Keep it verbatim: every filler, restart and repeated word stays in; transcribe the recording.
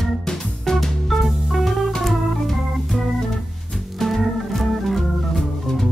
(no speech)